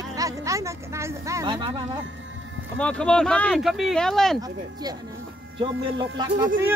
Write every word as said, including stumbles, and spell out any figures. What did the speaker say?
ក្តៅនៅក្តៅក្តៅ Bye bye bye bye. Come on, come on, come in, come in. Dylan. ចូលមានលុកលាក់មកទៀត។